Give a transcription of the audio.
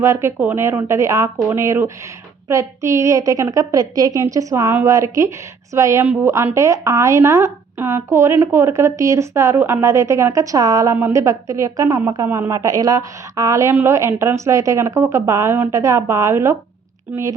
వారికి కోనేరు ఉంటుంది. ఆ కోనేరు ప్రతిదీ అయితే కనుక ప్రత్యేకించి స్వామివారికి స్వయంభూ అంటే ఆయన కోరిన కోరికలు తీరుస్తారు అన్నదైతే కనుక చాలామంది భక్తుల యొక్క నమ్మకం అనమాట. ఇలా ఆలయంలో ఎంట్రన్స్లో అయితే కనుక ఒక బావి ఉంటుంది. ఆ బావిలో నీళ్ళు.